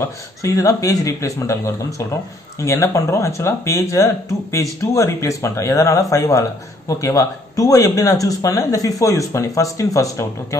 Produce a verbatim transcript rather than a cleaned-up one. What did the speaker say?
So இதுதான் page replacement algorithm சொல்கிறோம். இங்கே என்ன பண்ணுறோம்? ஆக்சுவலாக பேஜை டூ பேஜ் டூவை ரீப்ளேஸ் பண்ணுறேன். எதனால்? ஃபைவால், ஓகேவா? டூவை எப்படி நான் சூஸ் பண்ணேன்? இந்த ஃபிஃபோ யூஸ் பண்ணி, first in first out, ஓகேவா?